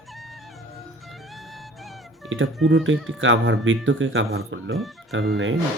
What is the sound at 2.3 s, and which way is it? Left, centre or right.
Speech, right.